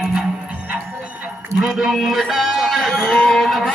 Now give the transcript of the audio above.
મૃદુંગ ટાળ ઢોલ.